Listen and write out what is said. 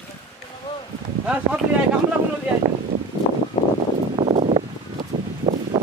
হ্যাঁ সব লিয়ে আয়, গামলাগুলো লিয়ে আয়।